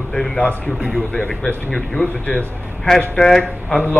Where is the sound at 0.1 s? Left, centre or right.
Centre.